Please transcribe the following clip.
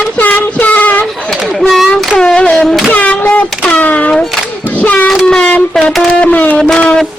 ช้าง ช้าง น้องเคยเห็นช้างหรือเปล่า ช้างมันตัวโตไม่เบา